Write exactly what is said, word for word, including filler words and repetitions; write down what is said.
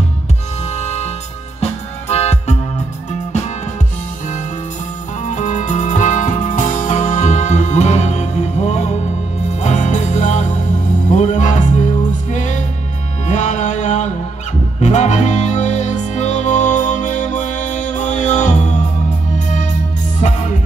Buen equipo, más que claro, por más que busqué, no me han hallado. Rápido es como me muevo yo. Soy